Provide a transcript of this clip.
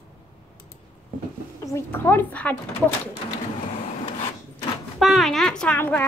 We kind of had bucket. Fine, that's how I'm gonna.